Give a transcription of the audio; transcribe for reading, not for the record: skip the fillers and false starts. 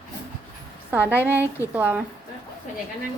สอนได้แม่กี่ตัว ส่วนใหญ่ก็นั่ง